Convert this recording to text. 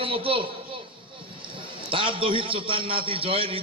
মতো তার দৌহিত্র, তার নাতি জয়ের।